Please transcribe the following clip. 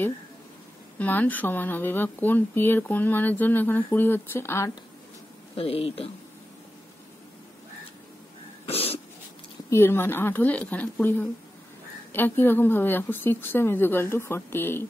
এর মান সমান হবে। এবার কোন পি এর কোন মানের জন্য এখানে 20 হচ্ছে? 8, তাহলে এইটা পি এর মান 8 হলে এখানে 20 হবে। একই রকম ভাবে দেখো 6m is equal to 48।